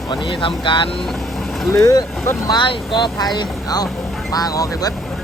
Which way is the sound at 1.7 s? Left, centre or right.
Left.